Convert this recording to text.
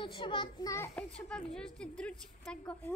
To trzeba wziąć ten drucik tak go.